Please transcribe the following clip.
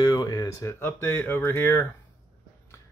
Do is hit update over here.